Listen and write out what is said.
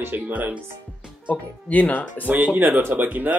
Shaggy Rhymes? Okay, jina Mwenye jina ndo atabaki nalo.